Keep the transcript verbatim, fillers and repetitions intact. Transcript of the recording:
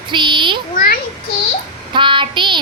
Three One three. Thirteen.